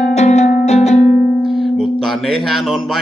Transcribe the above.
Mutta nehän on vain.